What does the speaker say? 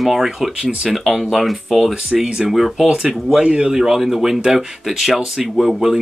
Omari Hutchinson on loan for the season. We reported way earlier on in the window that Chelsea were willing